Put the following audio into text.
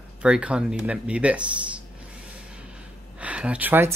very kindly lent me this. And I tried